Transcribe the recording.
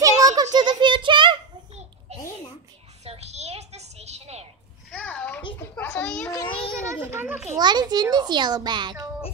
Welcome to the future. So here's the stationery. So you can use it as a pencil case. What is in this yellow bag?